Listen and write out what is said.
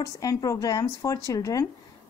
And programs for children.